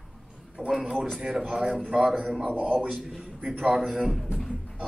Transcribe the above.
I want him to hold his head up high. I'm proud of him. I will always be proud of him.